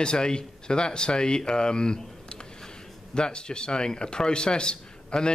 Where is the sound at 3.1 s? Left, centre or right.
Left.